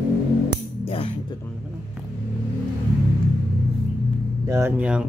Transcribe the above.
Ya, itu teman-teman. Dan yang